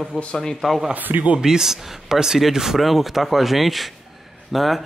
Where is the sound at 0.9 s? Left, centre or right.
Right.